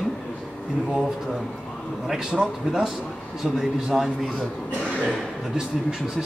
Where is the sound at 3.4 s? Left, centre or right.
Centre.